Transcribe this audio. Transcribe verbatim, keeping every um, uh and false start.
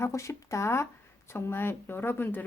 하고 싶다. 정말 여러분들을.